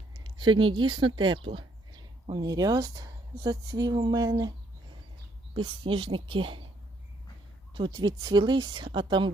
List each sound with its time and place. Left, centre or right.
0.1 s speech: centre
5.5 s speech: right
7.7 s speech: centre